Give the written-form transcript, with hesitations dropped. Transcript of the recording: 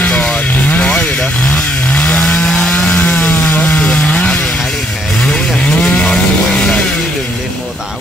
Lo chưa có gì đó. Gần nhà gần dây điện có cưa hạ thì hãy liên hệ chú nha. Số điện thoại chú em để dưới đường link mô tả.